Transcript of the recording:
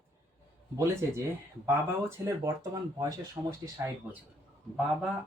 বলেছে যে বাবা ও ছেলের বর্তমান বয়সের সমষ্টি 60 বছর। বাবা